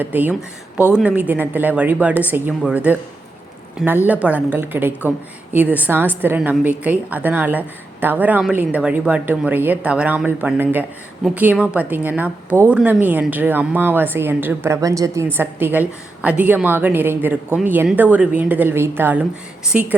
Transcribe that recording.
தெய்வத்தையும் பௌர்ணமி தினத்தில் வழிபாடு செய்யும் பொழுது நல்ல பலன்கள் கிடைக்கும். இது சாஸ்திர நம்பிக்கை. அதனால் தவறாமல் இந்த வழிபாட்டு முறையை தவறாமல் பண்ணுங்க. முக்கியமாக பார்த்திங்கன்னா பௌர்ணமி அன்று, அமாவாசை அன்று பிரபஞ்சத்தின் சக்திகள் அதிகமாக நிறைந்திருக்கும். எந்த ஒரு வேண்டுதல் வைத்தாலும் சீக்கிரம்.